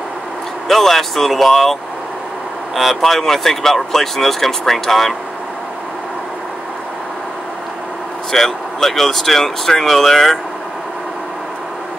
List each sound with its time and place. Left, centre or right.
0.7 s speech: centre
8.3 s speech: centre